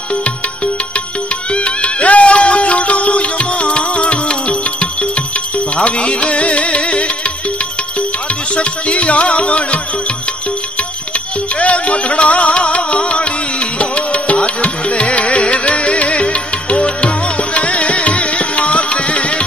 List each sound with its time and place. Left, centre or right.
1.5 s music: left
8.5 s music: left
11.5 s music: left